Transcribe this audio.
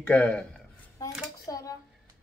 ہے۔ میں تاں سارا۔